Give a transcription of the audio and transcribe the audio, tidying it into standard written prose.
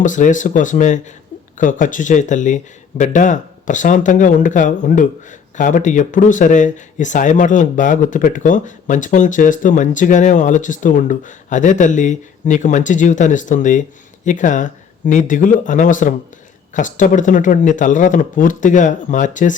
శ్రేయస్సు కోసమే ఖర్చు చేయి తల్లి. బిడ్డ, ప్రశాంతంగా ఉండు. కాబట్టి ఎప్పుడూ సరే ఈ సాయి మాటలను బాగా గుర్తుపెట్టుకో. మంచి పనులు చేస్తూ మంచిగానే ఆలోచిస్తూ ఉండు. అదే తల్లి నీకు మంచి జీవితాన్ని ఇస్తుంది. ఇక నీ దిగులు అనవసరం. కష్టపడుతున్నటువంటి నీ తలరాతను పూర్తిగా మార్చేసి.